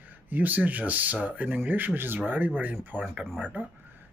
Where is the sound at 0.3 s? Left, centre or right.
Right.